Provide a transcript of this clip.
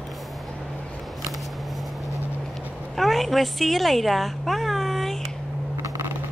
All right, we'll see you later. Bye.